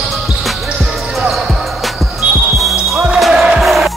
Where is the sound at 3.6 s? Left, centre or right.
Centre.